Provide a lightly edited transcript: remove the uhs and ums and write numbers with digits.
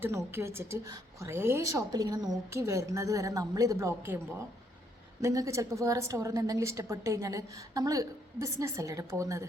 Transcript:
നോക്കി വെച്ചിട്ട് കുറേ ഷോപ്പിലിങ്ങനെ നോക്കി വരുന്നത് വരെ നമ്മളിത് ബ്ലോക്ക് ചെയ്യുമ്പോൾ നിങ്ങൾക്ക് ചിലപ്പോൾ വേറെ സ്റ്റോറിൽ നിന്ന് എന്തെങ്കിലും ഇഷ്ടപ്പെട്ട് കഴിഞ്ഞാൽ നമ്മൾ ബിസിനസ്സല്ലേ ഇവിടെ പോകുന്നത്.